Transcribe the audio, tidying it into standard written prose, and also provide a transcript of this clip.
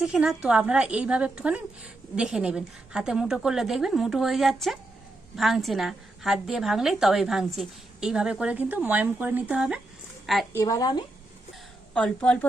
কিনা তো আপনারা এইভাবে একটুখানি দেখে নেবেন। হাতে মুঠো করলে দেখবেন মুঠো হয়ে যাচ্ছে, ভাঙছে না। হাত দিয়ে ভাঙলেই তবেই ভাঙছে। এইভাবে করে কিন্তু ময়াম করে নিতে হবে। আর এবার আমি অল্প অল্প।